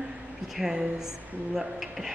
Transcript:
because look at